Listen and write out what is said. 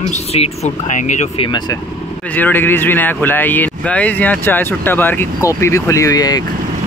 हम street food खाएंगे जो फेमस है। 0 डिग्रीज भी नया खुला है ये। गाइस यहाँ चाय सुट्टा बार की कॉपी भी खुली हुई है एक।